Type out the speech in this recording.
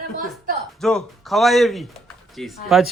મસ્ત. જો ખવાય એવી. ચીઝ. પછી.